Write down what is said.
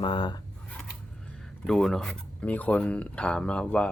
มา ดูนะครับ มีคนถามนะครับว่า